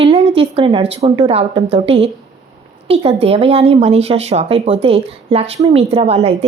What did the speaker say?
పిల్లల్ని తీసుకుని నడుచుకుంటూ రావటంతో ఇక దేవయాని మనీషా షాక్ అయిపోతే లక్ష్మీ మిత్ర వాళ్ళైతే.